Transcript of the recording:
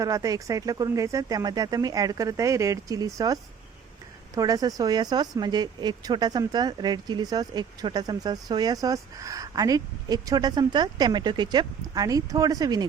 सर्व आता एक साईडला करून घ्यायचं. त्यामध्ये आता मी ॲड करत आहे red chilli sauce, थोडासा सोया सॉस, म्हणजे एक छोटा चमचा red chilli sauce, एक छोटा चमचा सोया सॉस आणि एक छोटा चमचा टॅमॅटो केचप आणि थोडंसं विनेगर.